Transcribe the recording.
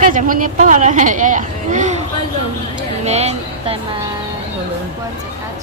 Cái chẳng muốn nhớ bao rồi vậy ạ. Mẹ tại mà quan.